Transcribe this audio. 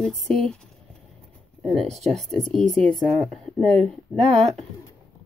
Would say, and it's just as easy as that. Now that